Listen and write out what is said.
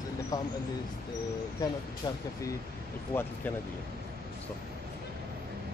اللي كانت مشاركة في القوات الكندية.